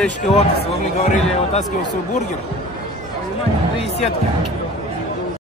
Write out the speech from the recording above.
Девочки Лотос, вы мне говорили, я вытаскивал свой бургер. Понимаете, три сетки.